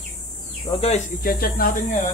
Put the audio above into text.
So guys, i-check natin ngayon.